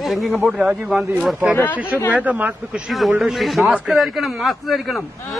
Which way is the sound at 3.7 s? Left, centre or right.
Centre.